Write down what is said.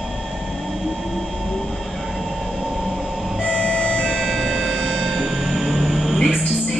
Next.